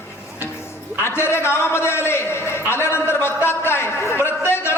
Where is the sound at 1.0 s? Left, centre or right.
Left.